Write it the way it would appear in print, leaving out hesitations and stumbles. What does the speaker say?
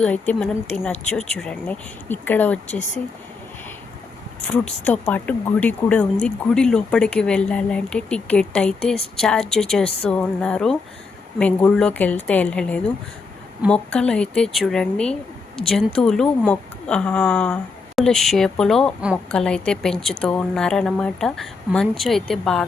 అయితే మనం తినచ్చు. చూడండి, ఇక్కడ వచ్చేసి ఫ్రూట్స్తో పాటు గుడి కూడా ఉంది. గుడి లోపలికి వెళ్ళాలంటే టికెట్ అయితే ఛార్జ్ చేస్తూ ఉన్నారు. మేము గుళ్ళోకి వెళ్తే వెళ్ళలేదు. మొక్కలు అయితే చూడండి, జంతువులు షేపులో మొక్కలు అయితే పెంచుతూ ఉన్నారన్నమాట. మంచు అయితే బాగా.